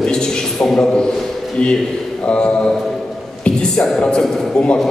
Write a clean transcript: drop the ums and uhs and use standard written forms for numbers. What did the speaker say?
В 2006 году. И 50% бумаг.